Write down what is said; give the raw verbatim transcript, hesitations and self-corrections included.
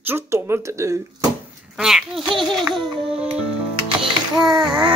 ちょっと待ってね。